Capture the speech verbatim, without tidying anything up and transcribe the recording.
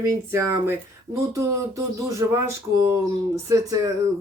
Камінцями. Ну, то, то дуже важко м, все це.